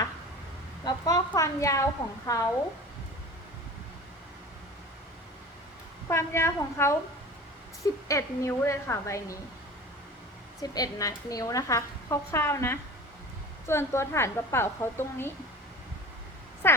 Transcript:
แล้วก็ความยาวของเขา 11 นิ้วเลยค่ะใบนี้ 11 นิ้วนะคะคร่าวๆนะ ส่วนตัวฐานกระเป๋าเขาตรงนี้